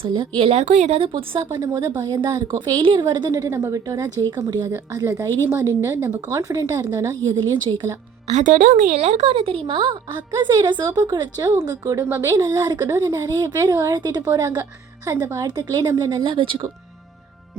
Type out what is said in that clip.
சொல்லு. எல்லாருக்கும் ஏதாவது புதுசாக பண்ணும்போது பயம்தான் இருக்கும். ஃபெயிலியர் வருதுன்னுட்டு நம்ம விட்டோம்னா ஜெயிக்க முடியாது. அதில் தைரியமாக நின்று நம்ம கான்ஃபிடென்ட்டாக இருந்தோம்னா எதுலேயும் ஜெயிக்கலாம். அதோட உங்க எல்லாருக்கும் ஒன்று தெரியுமா? அக்கா செய்கிற சோப்பு குடிச்சு உங்க குடும்பமே நல்லா இருக்கணும்னு நிறைய பேர் வாழ்த்திட்டு போறாங்க. அந்த வாழ்த்துக்களே நம்மளை நல்லா வச்சுக்கும்.